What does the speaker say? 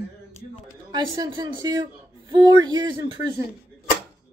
I sentence you 4 years in prison.